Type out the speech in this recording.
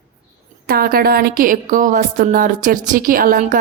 తాకడానికి ఎక్కువ వస్తున్నారు. చర్చికి అలంకరణ.